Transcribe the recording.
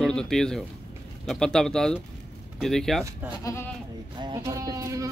छोड़ दो, तेज़ है वो। पत्ता बता दो। ये देखिए आप।